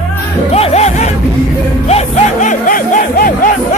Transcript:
Hey, hey, hey! Hey, hey, hey, hey, hey, hey, hey!